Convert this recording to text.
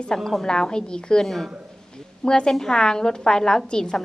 ສັງຄົມລາວໃຫ້ດີຂຶ້ນ. ເມື່ອເສັ້ນທາງລົດໄຟລາວ-ຈີນສຳ